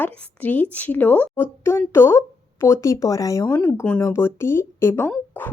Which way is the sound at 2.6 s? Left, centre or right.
Left.